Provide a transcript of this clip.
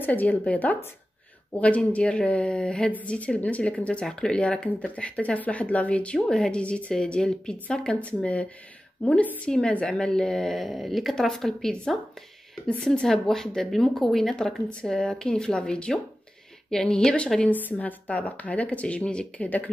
ديال البيضات، وغادي ندير هاد الزيت البنات الا كنتو تعقلوا عليها، راه كنت حطيتها في واحد la vidéo. هذه زيت ديال البيتزا كانت منسمه زعما اللي كترافق البيتزا، نسمتها بواحد بالمكونات راه كنت كاينين في la vidéo. يعني هي باش غادي نسم هذا الطبق هذا، كتعجبني داك.